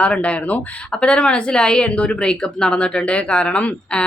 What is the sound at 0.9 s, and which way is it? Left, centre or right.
Speech, centre.